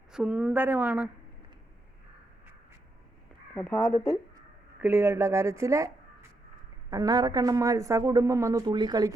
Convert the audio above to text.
സുന്ദരമാണ്. പ്രഭാതത്തിൽ കിളികളുടെ കരച്ചിൽ, അണ്ണാറക്കണ്ണന്മാർ സകുടുംബം വന്ന് തുള്ളിക്കളിക്കും.